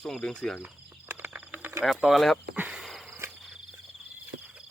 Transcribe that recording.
ส่งดึงเสือกอยู่ ไปครับต่อกันเลยครับ